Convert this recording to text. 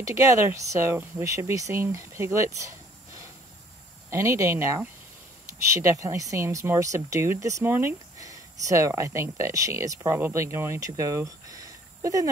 Together, so we should be seeing piglets any day now. She definitely seems more subdued this morning, so I think that she is probably going to go within the